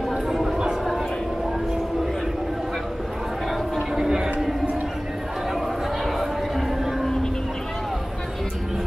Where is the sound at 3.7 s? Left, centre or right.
Centre.